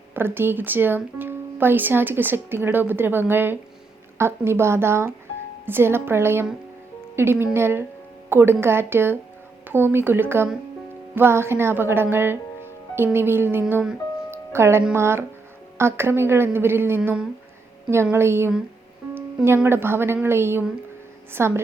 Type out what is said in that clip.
പ്രത്യേകിച്ച് പൈശാചിക ശക്തികളുടെ ഉപദ്രവങ്ങൾ, അഗ്നിബാധ, ജലപ്രളയം, ഇടിമിന്നൽ, കൊടുങ്കാറ്റ്, ഭൂമികുലുക്കം, വാഹനാപകടങ്ങൾ എന്നിവയിൽ നിന്നും കള്ളന്മാർ, അക്രമികൾ എന്നിവരിൽ നിന്നും ഞങ്ങളെയും ഞങ്ങളുടെ ഭവനങ്ങളെയും.